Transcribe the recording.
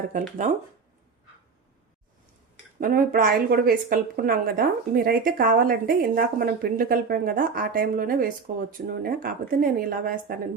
కలుపుదాం. మనం ఇప్పుడు ఆయిల్ కూడా వేసి కలుపుకున్నాం కదా. మీరైతే కావాలంటే ఇందాక మనం పిండ్లు కలిపాం కదా, ఆ టైంలోనే వేసుకోవచ్చు నూనె. కాకపోతే నేను ఇలా వేస్తాను.